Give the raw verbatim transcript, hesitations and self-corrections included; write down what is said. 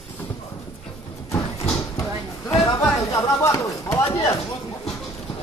Обрабатывай, обрабатывай. Молодец.